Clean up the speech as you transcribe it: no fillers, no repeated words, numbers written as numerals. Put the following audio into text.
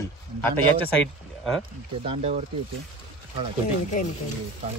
आता याच्या साईड ते दांड्यावरती येते फळाच्या. काही नाही, काही नाही, काही काळे.